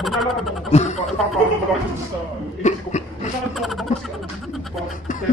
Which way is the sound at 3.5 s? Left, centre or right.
Centre.